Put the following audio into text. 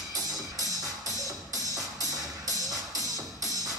(no speech)